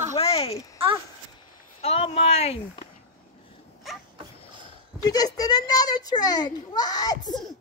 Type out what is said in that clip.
Way. All mine. You just did another trick. What?